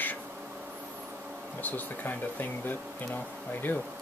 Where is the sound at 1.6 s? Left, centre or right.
Left.